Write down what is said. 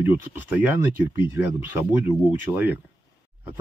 Придется постоянно терпеть рядом с собой другого человека.